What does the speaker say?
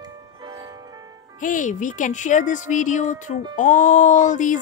Hey, we can share this video through all these